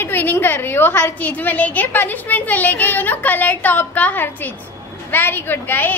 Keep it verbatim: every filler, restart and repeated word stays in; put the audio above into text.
Twinning कर रही हो हर चीज में लेके, पनिशमेंट से लेके you know colour top का हर चीज। Very good guys.